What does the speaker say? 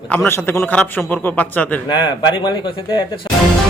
আপনার সাথে কোনো খারাপ সম্পর্ক বাচ্চাদের? না, বাড়ি মালিক হচ্ছে যে এদের।